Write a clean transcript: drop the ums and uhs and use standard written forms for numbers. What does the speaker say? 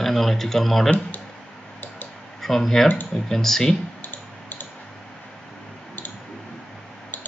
Analytical model. From here we can see.